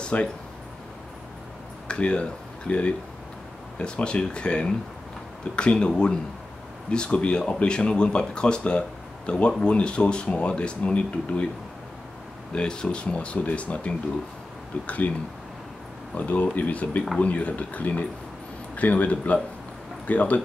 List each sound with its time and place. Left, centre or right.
0.0 s speech: left
1.9 s speech: left
12.5 s speech: centre; by 15.1 s left
16.2 s speech: left